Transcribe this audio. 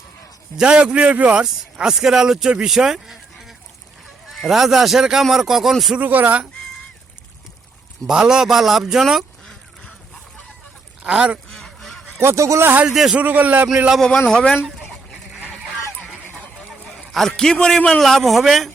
যাই হোক প্রিয় ভিউয়ার্স, আজকের আলোচ্য বিষয় রাজহাঁসের খামার কখন শুরু করা ভালো বা লাভজনক, আর কতগুলো হাঁস দিয়ে শুরু করলে আপনি লাভবান হবেন, আর কি পরিমাণ লাভ হবে।